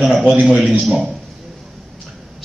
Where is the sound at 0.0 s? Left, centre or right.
Centre.